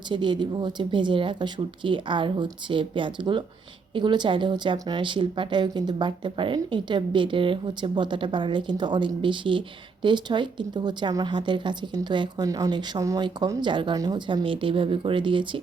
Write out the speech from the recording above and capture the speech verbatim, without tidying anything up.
হচ্ছে দিয়ে দিব হচ্ছে ভেজে রাখা শুটকি আর হচ্ছে পেঁয়াজগুলো। এগুলো চাইলে হচ্ছে আপনারা শিলপাটায়ও কিন্তু বাটতে পারেন। এটা বেটে হচ্ছে ভর্তাটা বানালে কিন্তু অনেক বেশি টেস্ট হয়, কিন্তু হচ্ছে আমার হাতের কাছে কিন্তু এখন অনেক সময় কম, যার কারণে হচ্ছে আমি এটা এইভাবে করে দিয়েছি।